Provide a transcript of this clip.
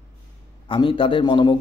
আমি তাদের মনোমুগ্ধ।